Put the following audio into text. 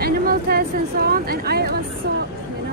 Animal tests and so on, and I was so, you know.